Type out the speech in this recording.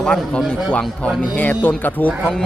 วรรค์ก็มีกวางทองมีแห่ต้นกระทูบของ